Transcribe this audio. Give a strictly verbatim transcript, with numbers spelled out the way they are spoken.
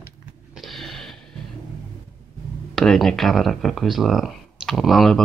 Prednja kamera kako izgleda. Malo je.